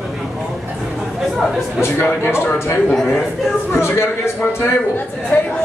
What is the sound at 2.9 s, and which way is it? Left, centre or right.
Speech, centre.